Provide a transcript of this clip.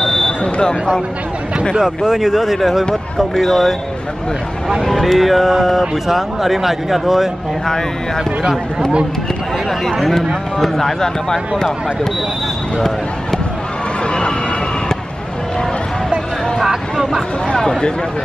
Được không? Được, với như giữa thì lại hơi mất công đi thôi. Đi buổi sáng, đi ngày chủ nhật thôi. Hai buổi thôi. Ý là đi giải ra nó mai không có làm bài được. Rồi.